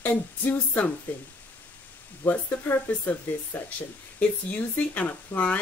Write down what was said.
and do something. What's the purpose of this section? It's using and applying.